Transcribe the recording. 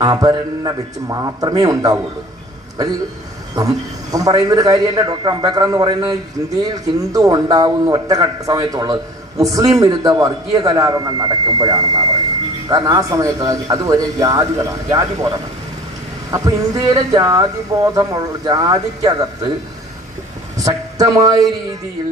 അപരനെ വെച്ച് മാത്രമേ ഉണ്ടാവുള്ളൂ. അത് ഇപ്പം പറയുന്നൊരു കാര്യമല്ല. ഡോക്ടർ അംബേദ്കർ എന്ന് പറയുന്നത് ഇന്ത്യയിൽ ഹിന്ദു ഉണ്ടാവുന്ന ഒറ്റ സമയത്തുള്ളത് മുസ്ലിം വിരുദ്ധ വർഗീയ കലാപങ്ങൾ നടക്കുമ്പോഴാണെന്നാണ് പറയുന്നത്. കാരണം ആ സമയത്ത് അതുവരെ ജാതികളാണ്, ജാതിബോധമാണ്. അപ്പോൾ ഇന്ത്യയിലെ ജാതിബോധമുള്ള ജാതിക്കകത്ത് ശക്തമായ രീതിയിൽ.